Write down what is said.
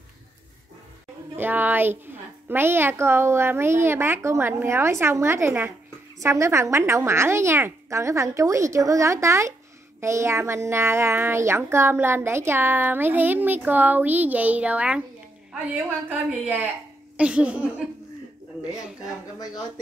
Rồi mấy cô mấy bác của mình gói xong hết rồi nè. Xong cái phần bánh đậu mỡ đó nha. Còn cái phần chuối thì chưa có gói tới. Thì mình dọn cơm lên để cho mấy thím mấy cô với dì đồ ăn. Gì không ăn cơm gì về? Mình để ăn cơm cái mấy gói.